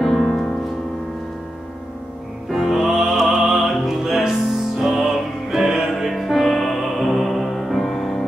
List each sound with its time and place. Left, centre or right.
0.0 s music: centre
2.5 s music: centre